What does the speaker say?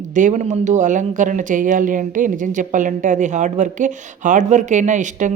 దేవుని ముందు అలంకరణ చేయాలి అంటే నిజం చెప్పాలంటే అది హార్డ్ వర్కే. హార్డ్ వర్క్ అయినా ఇష్టంగా.